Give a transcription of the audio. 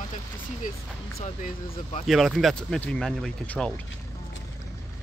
You see this inside there, there's a button. Yeah, but I think that's meant to be manually controlled.